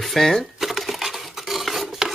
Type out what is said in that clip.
Fan.